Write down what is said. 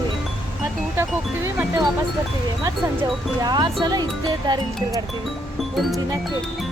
ಮತ್ತು ಊಟಕ್ಕೆ ಹೋಗ್ತೀವಿ, ಮತ್ತೆ ವಾಪಸ್ ಬರ್ತೀವಿ, ಮತ್ತು ಸಂಜೆ ಹೋಗ್ತೀವಿ. 6 ಸಲ ಇದೇ ದಾರಿಲಿ ತಿರ್ಗಾಡ್ತೀವಿ ಒಂದು ದಿನಕ್ಕೆ.